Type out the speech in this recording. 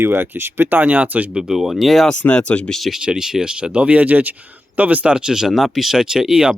Jakieś pytania, coś by było niejasne, coś byście chcieli się jeszcze dowiedzieć, to wystarczy, że napiszecie i ja